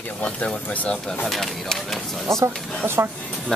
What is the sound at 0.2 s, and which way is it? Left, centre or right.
Speech, left.